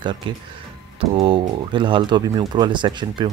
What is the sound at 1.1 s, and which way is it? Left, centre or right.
Speech, centre.